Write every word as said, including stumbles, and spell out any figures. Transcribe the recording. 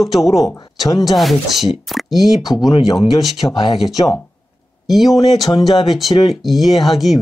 본격적으로 전자 배치 이 부분을 연결시켜 봐야겠죠. 이온의 전자 배치를 이해하기.